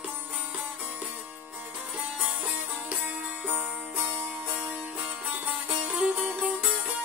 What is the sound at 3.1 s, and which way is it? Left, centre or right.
Music, right.